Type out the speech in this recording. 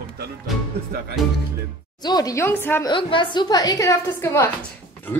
Und dann ist da reingeklemmt. So, die Jungs haben irgendwas super Ekelhaftes gemacht.